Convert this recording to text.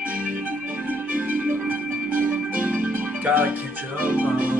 Gotta catch 'em all.